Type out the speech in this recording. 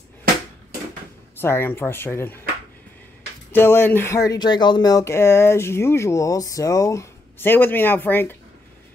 Sorry, I'm frustrated. Dylan already drank all the milk as usual, so say with me now, Frank.